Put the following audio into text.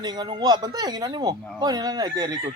Ning anong wa bantayan gina nimo. No. Mo ni na kay record.